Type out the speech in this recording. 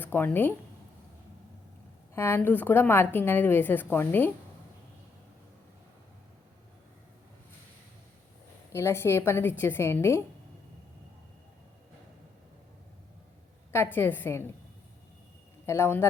వేసుకోండి. Hand loose కూడా marking అనేది వేసేసుకోండి. ఇలా షేప్ అనేది ఇచ్చేసేయండి. కట్ చేసేయండి. ఎలా ఉందో.